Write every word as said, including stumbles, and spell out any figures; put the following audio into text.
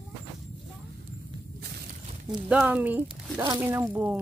Ang dami. Dami ng bunga.